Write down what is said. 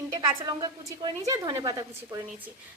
তিনটে কাঁচা লঙ্কা কুচি করে নিয়েছি আর ধনে পাতা কুচি করে নিয়েছি।